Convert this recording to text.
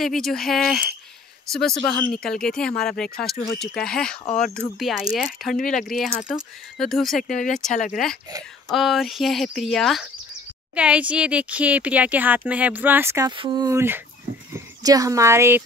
अभी जो है सुबह सुबह हम निकल गए थे, हमारा ब्रेकफास्ट भी हो चुका है और धूप भी आई है, ठंड भी लग रही है यहाँ तो धूप सेकने में भी अच्छा लग रहा है। और यह है प्रिया। गाइस ये देखिए प्रिया के हाथ में है बुरांस का फूल, जो हमारे।